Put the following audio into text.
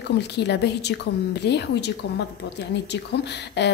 لكم الكيله باه يجيكم مليح ويجيكم مضبوط، يعني تجيكم.